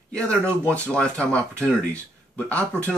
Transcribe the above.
Yeah, there are no once-in-a-lifetime opportunities, but opportunities.